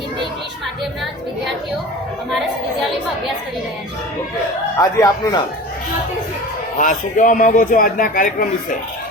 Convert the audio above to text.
Hindi English માધ્યમના જ વિદ્યાર્થીઓ અમારા વિદ્યાલયમાં અભ્યાસ કરી રહ્યા છે. ઓકે, હાજી, આપનું નામ? હા, શું કહેવા માંગો છો આજના કાર્યક્રમ વિશે?